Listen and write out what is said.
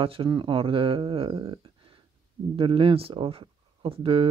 Pattern or the length of the.